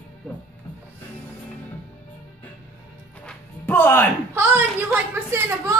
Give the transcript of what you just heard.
Go. Bun! Hun, you like my Santa bun?